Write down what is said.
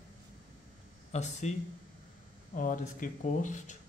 80 और इसके कोस्ट।